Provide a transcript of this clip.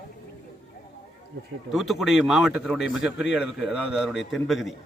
தூத்துக்குடி மாவட்டத்தினுடைய மிகப்பெரிய அளவுக்கு, அதாவது அதனுடைய தென்பகுதி.